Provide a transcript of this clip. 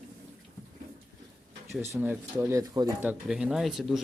Щось воно як в туалет ходить, так пригинається дуже.